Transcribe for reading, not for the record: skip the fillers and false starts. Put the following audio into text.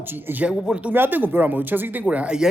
ကြီးအရင်သူများအသင်းကိုပြောတာမဟုတ် Chelsea အသင်းကိုယ်တိုင်အရ